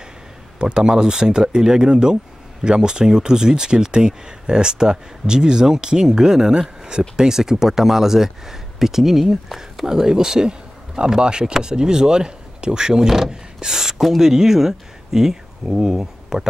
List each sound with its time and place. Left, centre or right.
0.6 s speech: right; by 9.8 s centre
9.8 s speech: centre
13.6 s a sound: centre
14.2 s speech: centre